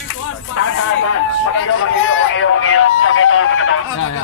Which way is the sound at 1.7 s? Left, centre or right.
Left.